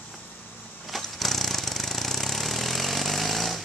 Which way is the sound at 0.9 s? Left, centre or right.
Centre.